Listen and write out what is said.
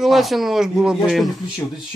Согласен, может было бы. Я что не включил? Здесь.